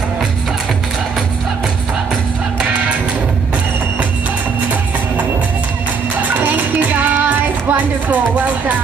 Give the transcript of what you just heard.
Thank you guys. Wonderful. Well done.